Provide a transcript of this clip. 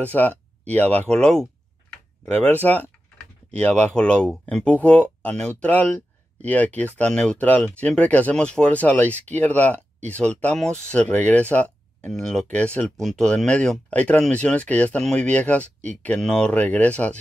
Reversa y abajo low. Reversa y abajo low. Empujo a neutral y aquí está neutral. Siempre que hacemos fuerza a la izquierda y soltamos, se regresa en lo que es el punto del medio. Hay transmisiones que ya están muy viejas y que no regresa.